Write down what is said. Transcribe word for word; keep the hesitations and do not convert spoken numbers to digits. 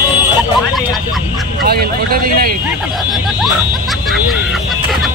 Photo दिखना।